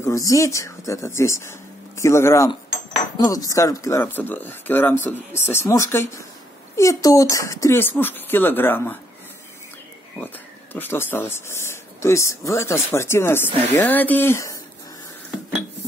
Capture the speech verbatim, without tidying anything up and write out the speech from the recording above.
Грузить. Вот этот здесь килограмм, ну, вот, скажем, килограмм, килограмм со осьмушкой. И тут три осьмушки килограмма. Вот, то, что осталось. То есть в этом спортивном снаряде.